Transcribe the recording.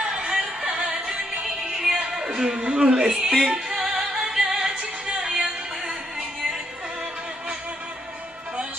Aduh, Lesti.